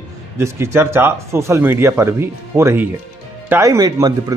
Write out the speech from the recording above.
जिसकी चर्चा social media पर भी हो रही है। टाइम 8 मध्य प्रदेश।